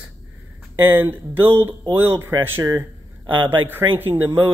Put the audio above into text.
and build oil pressure by cranking the motor.